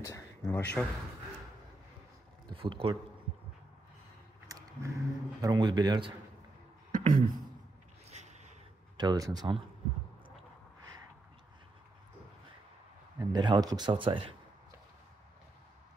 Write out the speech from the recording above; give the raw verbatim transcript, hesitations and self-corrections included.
In Warsaw, the food court, room with billiards, toilets and so on. And that's how it looks outside.